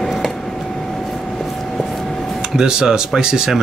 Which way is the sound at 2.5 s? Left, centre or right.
Centre.